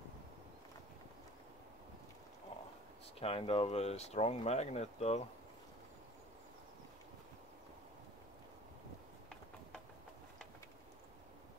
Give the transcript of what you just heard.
Oh, it's kind of a strong magnet though.